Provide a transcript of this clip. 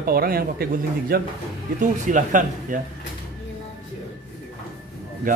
Orang yang pakai gunting zigzag itu silakan ya, nggak.